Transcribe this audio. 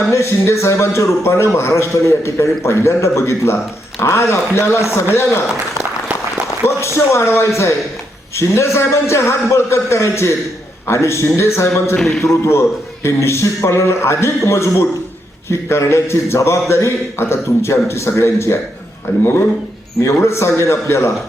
मान्य शिंदे साहेबांच्या रूपानं महाराष्ट्राने या ठिकाणी पहिल्यांदा बघितला. आज आपल्याला सगळ्यांना पक्ष वाढवायचा आहे, शिंदे साहेबांचे हात बळकट करायचे आणि शिंदे साहेबांचं नेतृत्व हे निश्चितपणानं अधिक मजबूत ही करण्याची जबाबदारी आता तुमची, आमची सगळ्यांची आहे. आणि म्हणून मी एवढंच सांगेन आपल्याला.